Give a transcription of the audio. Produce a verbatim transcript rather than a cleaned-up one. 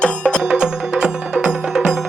(no speech)